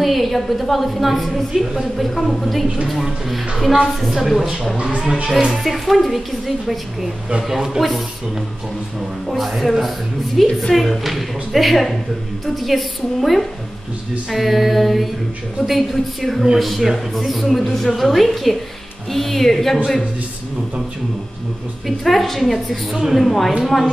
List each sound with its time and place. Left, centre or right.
0.0 s a woman's voice: centre
4.9 s speech: centre
5.6 s a woman's voice: centre
9.3 s a woman's voice: centre
21.8 s a woman's voice: centre